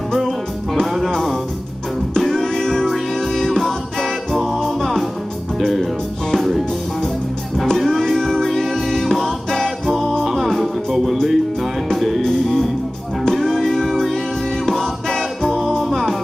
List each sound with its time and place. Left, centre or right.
0.8 s music: centre
2.1 s music: centre
6.3 s music: centre
7.7 s music: centre
12.2 s music: centre
15.8 s music: centre